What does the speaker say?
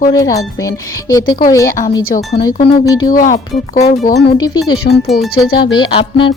করে রাখবেন। এতে করে আমি যখনই কোনো ভিডিও আপলোড করব, নোটিফিকেশন পৌঁছে যাবে আপনার।